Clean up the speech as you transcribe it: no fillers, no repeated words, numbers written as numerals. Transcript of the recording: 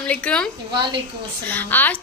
वालेकुम। वालेकुम अस्सलाम। आज।